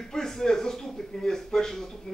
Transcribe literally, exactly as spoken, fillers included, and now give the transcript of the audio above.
Підписує заступник міністра, перший заступник.